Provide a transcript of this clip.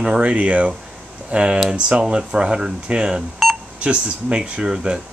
Radio and selling it for 110 just to make sure that